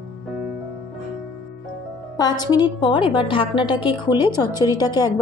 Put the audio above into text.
5 minute পর এবার ঢাকনাটাকে খুলে চচ্চড়িটাকে একবার